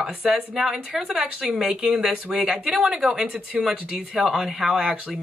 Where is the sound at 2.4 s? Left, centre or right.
Right.